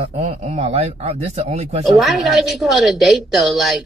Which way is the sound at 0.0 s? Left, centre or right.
Right.